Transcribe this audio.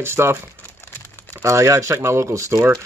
Stuff. I gotta check my local store.